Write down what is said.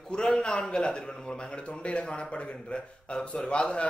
குரல் நாண்கள் அதிர்வெண் மூலமா எங்களோட தொண்டையில காணப்படுகின்ற சாரி.